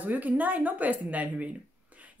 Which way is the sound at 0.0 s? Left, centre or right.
Right.